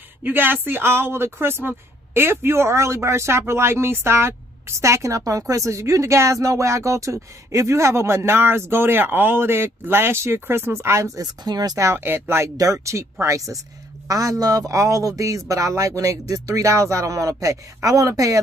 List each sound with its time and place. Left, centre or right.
0.2 s a man's voice: right
11.4 s speech: right
11.8 s speech: right
12.5 s a man's voice: right